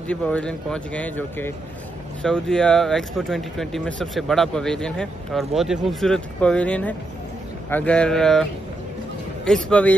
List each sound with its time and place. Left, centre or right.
0.1 s speech: centre